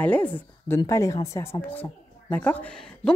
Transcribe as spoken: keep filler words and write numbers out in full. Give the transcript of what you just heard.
À l'aise de ne pas les rincer à cent pour cent. D'accord? Donc,